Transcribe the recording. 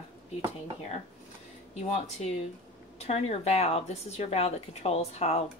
butane here. You want to turn your valve. This is your valve that controls how